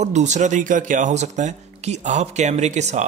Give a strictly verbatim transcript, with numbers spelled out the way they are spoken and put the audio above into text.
और दूसरा तरीका क्या हो सकता है कि आप कैमरे के साथ।